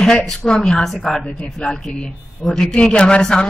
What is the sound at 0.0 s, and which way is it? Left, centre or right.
A woman's voice, centre.